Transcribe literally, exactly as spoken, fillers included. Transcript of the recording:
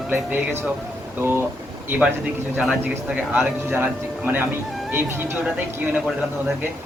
Reply পেয়ে গেছো। তো এবার যদি কিছু জানার জিজ্ঞেস থাকে, আর কিছু জানার, মানে আমি এই ভিডিওটাতেই কিউএনএ করে দিলাম তোমাদেরকে।